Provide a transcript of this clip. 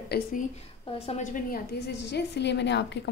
ऐसी समझ में नहीं आती ऐसी चीज़ें, इसलिए मैंने आपके।